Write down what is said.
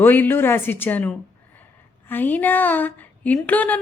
ఇల్లు రాసిచ్చాను. అయినా ఇంట్లో నన్ను.